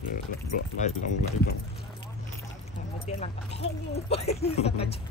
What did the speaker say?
លក់ឡៃឡងឡៃឡង មកទៀតឡើងធំ។